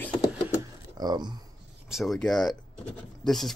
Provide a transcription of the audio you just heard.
So we got, this is